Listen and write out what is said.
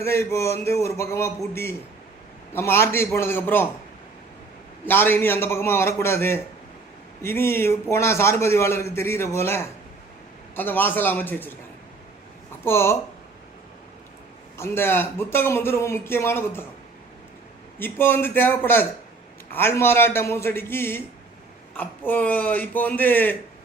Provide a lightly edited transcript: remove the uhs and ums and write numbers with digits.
இப்போ வந்து ஒரு பக்கமாக பூட்டி நம்ம ஆர்டிஐ போனதுக்கப்புறம் யாரும் இனி அந்த பக்கமாக வரக்கூடாது, இனி போனால் சார்பதிவாளருக்கு தெரிகிற போல் அந்த வாசலை அமைச்சு வச்சுருக்காங்க. அப்போது அந்த புத்தகம் வந்து ரொம்ப முக்கியமான புத்தகம். இப்போ வந்து தேவைப்படாது ஆள்மாறாட்ட மோசடிக்கு. அப்போது இப்போ வந்து.